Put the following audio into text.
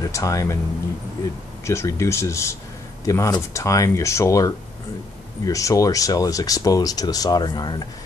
A time, and it just reduces the amount of time your solar cell is exposed to the soldering iron.